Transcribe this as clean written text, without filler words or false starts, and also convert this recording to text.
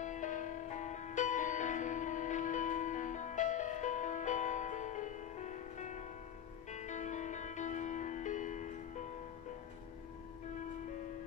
(no speech)